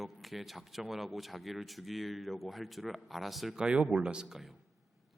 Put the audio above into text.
이렇게 작정을 하고 자기를 죽이려고 할 줄을 알았을까요? 몰랐을까요?